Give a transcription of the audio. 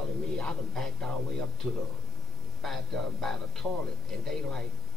Me, I done backed all the way up to the by the toilet, and they like,